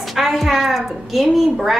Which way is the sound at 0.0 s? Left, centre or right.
Centre.